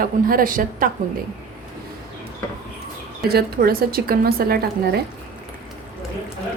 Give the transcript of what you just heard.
टाकून हा रश्श्यात टाकून देईन. त्याच्यात थोडासा चिकन मसाला टाकणार आहे.